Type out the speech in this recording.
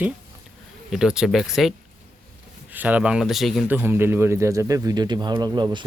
এটা হচ্ছে back side. সারা বাংলাদেশেই কিন্তু হোম ডেলিভারি দেওয়া যাবে। ভিডিওটি ভালো লাগলে অবশ্যই।